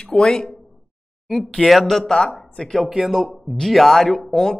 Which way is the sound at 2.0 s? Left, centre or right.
Left.